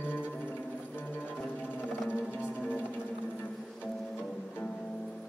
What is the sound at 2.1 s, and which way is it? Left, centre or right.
Music, left.